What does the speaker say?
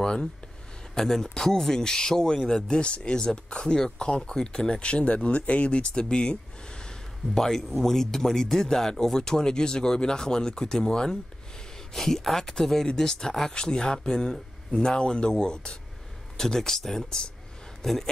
And then proving, showing that this is a clear, concrete connection that A leads to B. By when he did that over 200 years ago, Rabbi Nachman Likutey Moharan, he activated this to actually happen now in the world, to the extent that